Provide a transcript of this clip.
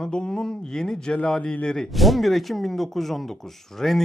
Anadolu'nun yeni Celalileri. 11 Ekim 1919. Reni.